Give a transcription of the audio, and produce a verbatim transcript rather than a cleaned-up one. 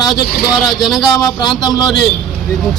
Project ద్వారా జనగామ ప్రాంతంలోని.